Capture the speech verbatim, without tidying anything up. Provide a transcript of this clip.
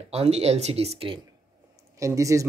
on the L C D screen. And this is